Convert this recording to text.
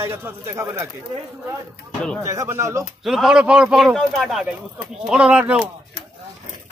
आएगा थोड़ा सा जगह बना के। चलो जगह बना लो। चलो पकड़ो पकड़ो पकड़ो। आ गई उसको पीछे पकड़ो राड लो।